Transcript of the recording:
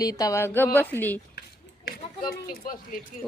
तवा गप बसली. गपचूप बसले.